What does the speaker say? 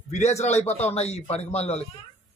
విరేచనాలు అయిపోతా ఉన్నాయి ఈ పనికిమాలిన వాళ్ళకి.